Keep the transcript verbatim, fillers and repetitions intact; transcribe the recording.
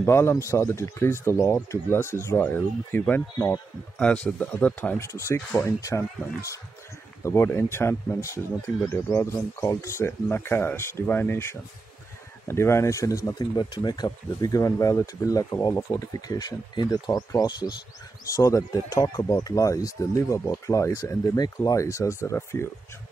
Balaam saw that it pleased the Lord to bless Israel, he went not as at the other times to seek for enchantments. The word enchantments is nothing but, dear brethren, called to say nakash, divination. And divination is nothing but to make up the bigger and valley, to build like a wall of fortification in the thought process, so that they talk about lies, they live about lies, and they make lies as their refuge.